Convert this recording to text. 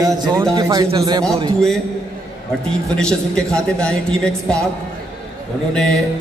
Zone की fight चल रही है पूरी। हुए और 3 फिनिशर्स उनके खाते में आए। टीम एक्स पार्क उन्होंने।